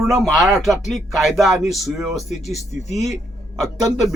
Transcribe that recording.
पूर्ण महाराष्ट्रातली कायदा आणि सुव्यवस्थेची स्थिती अत्यंत.